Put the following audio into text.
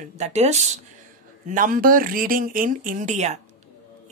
That is number reading in India.